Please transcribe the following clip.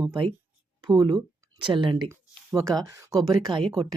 పై పూలు చల్లండి. ఒక కొబ్బరికాయ కొట్టండి.